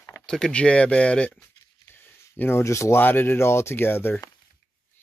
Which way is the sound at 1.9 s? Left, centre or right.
Left.